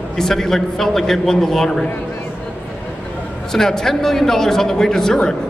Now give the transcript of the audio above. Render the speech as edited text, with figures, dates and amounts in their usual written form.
He said he felt like he had won the lottery. So now $10 million on the way to Zurich.